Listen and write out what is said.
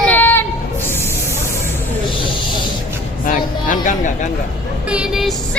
হ্যাঁ, গান গান গা, গান গা।